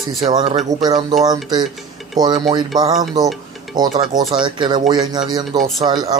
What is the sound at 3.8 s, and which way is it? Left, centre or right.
Speech, centre.